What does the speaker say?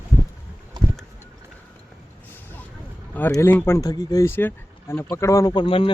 આ રેલિંગ પણ થકી ગઈ છે અને પકડવાનું પણ મન.